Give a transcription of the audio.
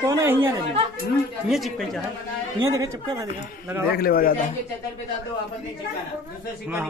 कौन है? यहाँ देखो, ये चिपका चाहे, यहाँ देखो चिपका था, देखा लगा। देख लेवा जाता है। हाँ।